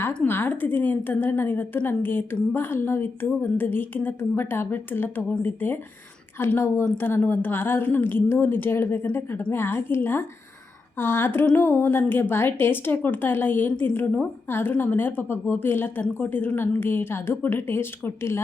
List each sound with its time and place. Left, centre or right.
0.3 s a woman's voice: left
13.7 s a woman's voice: left
14.5 s a woman's voice: left